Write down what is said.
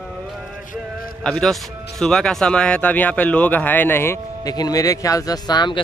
अभी तो सुबह का समय है तब यहाँ पे लोग है नहीं, लेकिन मेरे ख्याल से शाम के।